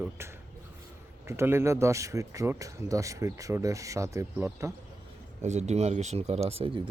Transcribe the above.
Road total হলো 10 fit road, 10 fit রোডের সাথে প্লটটা। এই যে ডিমার্কেশন করা আছে, এই।